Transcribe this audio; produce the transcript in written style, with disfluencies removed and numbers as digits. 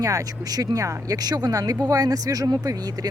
Нячку щодня, якщо вона не буває на свіжому повітрі.